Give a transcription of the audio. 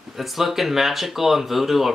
It's looking magical and voodoo.